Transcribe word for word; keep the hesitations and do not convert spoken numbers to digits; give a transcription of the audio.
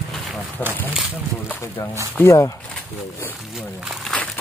Master Hans kan boleh pegang. Iya. Dua ya.